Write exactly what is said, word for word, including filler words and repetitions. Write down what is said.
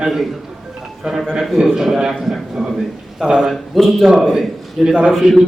সরকারকেও সজাগ থাকতে হবে। তারা বুঝতে হবে যে তারা শুধু।